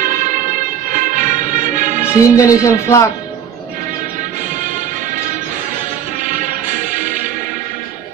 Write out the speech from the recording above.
See Indonesian flag.